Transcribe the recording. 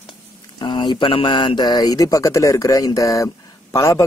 இப்போ நம்ம அந்த இது பக்கத்தில் இருக்கிற இந்த பலாப்ப.